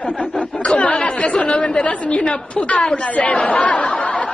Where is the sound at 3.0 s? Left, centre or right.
Left.